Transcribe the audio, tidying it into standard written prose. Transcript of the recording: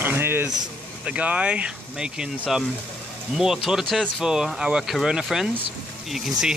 And here's the guy making some more tortas for our Corona friends. You can see